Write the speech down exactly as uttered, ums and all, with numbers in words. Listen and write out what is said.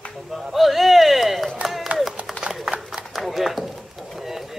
哦耶！ OK。